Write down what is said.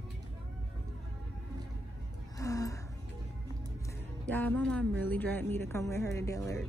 Yeah, my mom really dragged me to come with her to Dillard's.